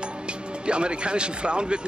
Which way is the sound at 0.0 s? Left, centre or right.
Right.